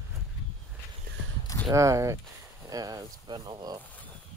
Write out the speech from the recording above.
Alright, yeah, it's been a little.